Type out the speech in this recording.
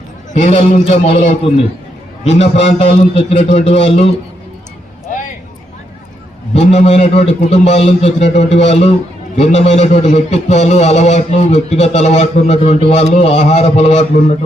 క్రీడల నుంచే మొదలవుతుంది. భిన్న ప్రాంతాల నుంచి వచ్చినటువంటి వాళ్ళు, భిన్నమైనటువంటి కుటుంబాల నుంచి వచ్చినటువంటి వాళ్ళు, భిన్నమైనటువంటి వ్యక్తిత్వాలు, అలవాట్లు, వ్యక్తిగత అలవాట్లు ఉన్నటువంటి వాళ్ళు, ఆహారపు అలవాట్లు ఉన్నటువంటి.